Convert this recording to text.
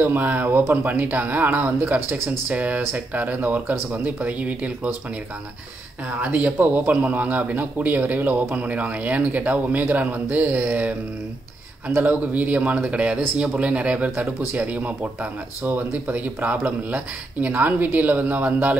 Open பண்ணிட்டாங்க. ஆனால் வந்து கன்ஸ்ட்ரக்ஷன் செக்டார் இந்த ஒர்க்கர்ஸுக்கு வந்து இப்போதைக்கு VTL close பண்ணியிருக்காங்க. அது எப்போ ஓப்பன் பண்ணுவாங்க அப்படின்னா கூடிய விரைவில் ஓப்பன் பண்ணிடுவாங்க. ஏன்னு கேட்டால் ஒமேக்ரான் வந்து அந்தளவுக்கு வீரியமானது கிடையாது. சிங்கப்பூர்லேயே நிறைய பேர் தடுப்பூசி அதிகமாக போட்டாங்க. ஸோ வந்து இப்போதைக்கு ப்ராப்ளம் இல்லை. நீங்கள் நான் விடிஎல்ல வந்தாலும்.